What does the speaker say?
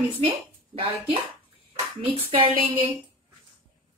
इसमें डाल के मिक्स कर लेंगे।